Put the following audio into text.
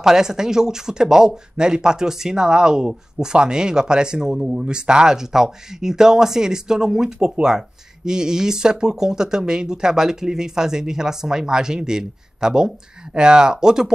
Aparece até em jogo de futebol, né? Ele patrocina lá o Flamengo, aparece no estádio e tal. Então, assim, ele se tornou muito popular. E isso é por conta também do trabalho que ele vem fazendo em relação à imagem dele, tá bom? Outro